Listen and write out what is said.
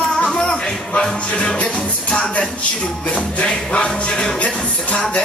Mama, Ain't what you do. It's the time that you do it. Ain't what you do. It's the time that.